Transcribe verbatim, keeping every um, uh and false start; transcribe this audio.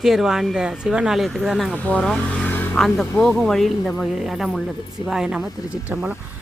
அகத்தியர் வாழ்ந்த சிவன் ஆலயத்துக்கு தான் நாங்கள் போகிறோம். அந்த போகும் வழியில் இந்த இடம் உள்ளது. சிவாய நம. திருச்சிற்றம்பலம்.